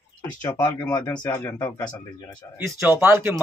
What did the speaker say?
इस चौपाल के माध्यम से आप जनता को क्या संदेश देना चाह रहे हैं? इस चौपाल के।